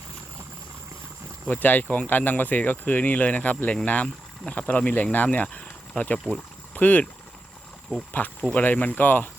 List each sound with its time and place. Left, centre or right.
1.5 s speech: left
8.4 s speech: centre